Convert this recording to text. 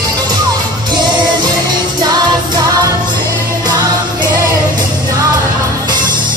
Wierzyć w nas, zaczynam wierzyć w nas.